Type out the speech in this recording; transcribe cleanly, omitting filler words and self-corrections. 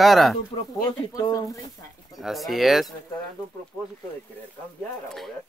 Cara. Un propósito. Así es. Me está dando un propósito de querer cambiar ahora.